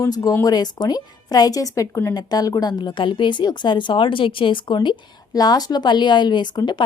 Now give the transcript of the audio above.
గోంగూర వేసుకొని ఫ్రై చేసి పెట్టుకున్న నెత్తాలు కూడా అందులో కలిపేసి ఒకసారి సాల్ట్ చెక్ చేసుకోండి. లాస్ట్లో పల్లి ఆయిల్ వేసుకుంటే.